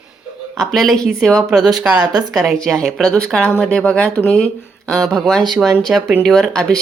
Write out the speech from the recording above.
आपल्याला ही सेवा प्रदोष काळातच करायची आहे. प्रदोष काळामध्ये बघा, तुम्ही भगवान शिवांच्या पिंडीवर अभिषेक.